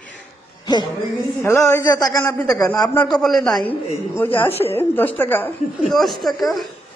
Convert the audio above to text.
Hello, ওই যে তাকান, আপনি তাকান, আপনার কপালে নাই, ওই যে আসে 10 টাকা, 10 টাকা।